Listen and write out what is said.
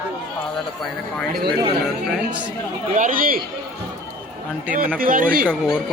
పాదాల పైన కాయిన్స్ పెడుతున్నారు ఫ్రెండ్స్. అంటే మన కోరిక.